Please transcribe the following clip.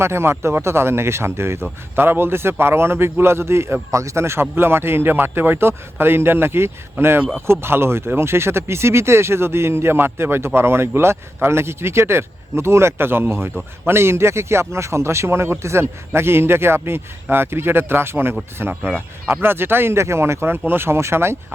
মাঠে মারতে পারতো তাদের নাকি শান্তি হইতো। তারা বলতেছে পারমাণবিকগুলো যদি পাকিস্তানের সবগুলো মাঠে ইন্ডিয়া মারতে পারতো তাহলে ইন্ডিয়ার নাকি মানে খুব ভালো হইতো, এবং সেই সাথে পিসিবিতে এসে যদি ইন্ডিয়া মারতে পারতো পারমাণবিকগুলো তাহলে নাকি ক্রিকেটের নতুন একটা জন্ম হইতো। মানে ইন্ডিয়াকে কি আপনারা সন্ত্রাসী মনে করতেছেন, নাকি ইন্ডিয়াকে আপনি ক্রিকেটের ত্রাস মনে করতেছেন? আপনারা যেটাই ইন্ডিয়াকে মনে করেন কোনো সমস্যা নাই।